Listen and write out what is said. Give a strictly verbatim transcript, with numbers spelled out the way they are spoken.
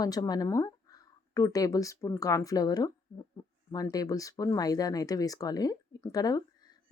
కొంచెం మనము two table spoon cornflour, one table spoon మైదాని అయితే వేసుకోవాలి. ఇక్కడ.